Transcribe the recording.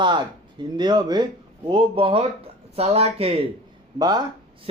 হিন্দি হবে ও বহুত চালাক হে বা।